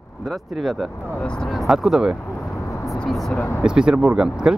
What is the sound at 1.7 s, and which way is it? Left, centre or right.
Speech, centre.